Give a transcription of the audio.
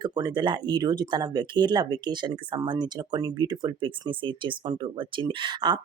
కొణిదెల ఈరోజు తన కేరళ వెకేషన్కి సంబంధించిన కొన్ని బ్యూటిఫుల్ పిక్స్ని షేర్ చేసుకుంటూ వచ్చింది. ఆ.